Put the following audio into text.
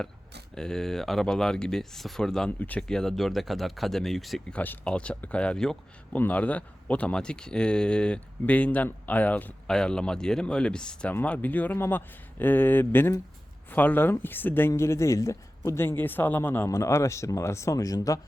Arabalar gibi sıfırdan 3'e ya da 4'e kadar kademe yükseklik, alçaklık ayarı yok. Bunlar da otomatik beyinden ayarlama diyelim. Öyle bir sistem var biliyorum ama benim farlarım ikisi dengeli değildi. Bu dengeyi sağlama namına araştırmalar sonucunda.